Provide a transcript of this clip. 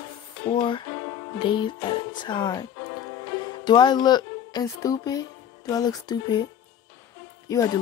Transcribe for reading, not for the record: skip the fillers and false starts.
4 days at a time. Do I look and stupid? Do I look stupid? You are.